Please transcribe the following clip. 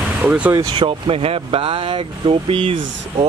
Okay, सो इस shop में है बैग, टोपीज।